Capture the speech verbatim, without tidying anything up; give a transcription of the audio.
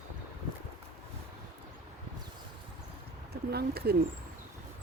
กำลังขึ้น